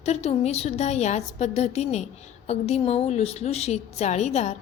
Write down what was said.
तर तुम्हीसुद्धा याच पद्धतीने अगदी मऊ लुसलुशीत जाळीदार.